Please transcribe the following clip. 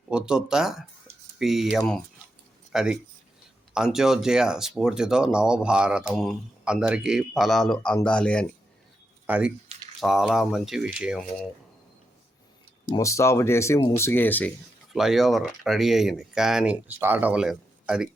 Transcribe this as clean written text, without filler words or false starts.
ఉత్తుత్త PM. అది అంత్యోదయ స్ఫూర్తితో నవభారతం, అందరికీ ఫలాలు అందాలి అని. అది చాలా మంచి విషయము. ముస్తాబు చేసి ముసుగేసి ఫ్లైఓవర్ రెడీ అయ్యింది, కానీ స్టార్ట్ అవ్వలేదు. అది.